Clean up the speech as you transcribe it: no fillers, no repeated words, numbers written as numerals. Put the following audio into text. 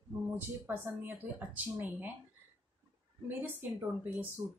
मुझे पसंद नहीं है तो ये अच्छी नहीं है। मेरे स्किन टोन पे ये सूट।